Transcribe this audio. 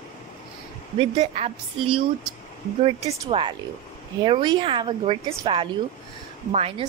With the absolute greatest value. Here we have a greatest value minus.